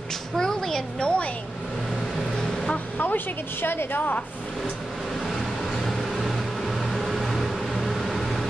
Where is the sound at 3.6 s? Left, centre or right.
Left.